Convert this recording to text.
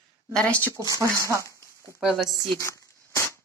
Нарешті купила сіль.